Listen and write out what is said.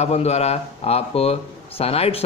द्वारा आप साइनाइड।